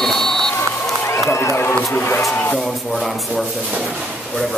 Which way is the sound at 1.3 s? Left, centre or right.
Left.